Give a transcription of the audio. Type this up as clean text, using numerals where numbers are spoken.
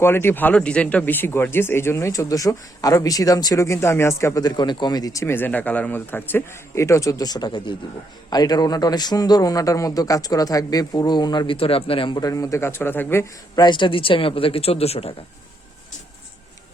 Quality ভালো, ডিজাইনটা বেশি গর্জিয়াস, এই জন্যই 1400। আরও বেশি দাম ছিল, কিন্তু আমি আজকে আপনাদেরকে অনেক কমে দিচ্ছি। মেজেন্ডা কালারের মধ্যে থাকছে, এটাও 1400 টাকা দিয়ে দিব। আর এটার ওনাটা অনেক সুন্দর, ওনাটার মধ্যে কাজ করা থাকবে, পুরো ওনার ভিতরে আপনার এমব্রয়ডারির মধ্যে কাজ করা থাকবে। প্রাইসটা দিচ্ছি আমি আপনাদেরকে 1400 টাকা।